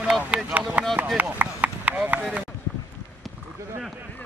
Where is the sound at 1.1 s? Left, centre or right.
Centre.